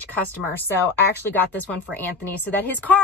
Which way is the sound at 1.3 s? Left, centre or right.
Left.